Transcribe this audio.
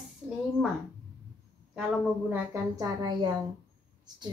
5. Kalau menggunakan cara yang